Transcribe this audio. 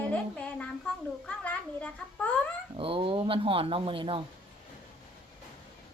เล่นแม่น้ำของลูกของหลานนี่แหละครับผม โอ้มันฮ้อนเนาะมื้อนี้เนาะ